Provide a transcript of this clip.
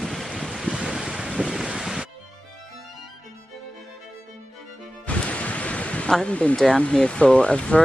I haven't been down here for a very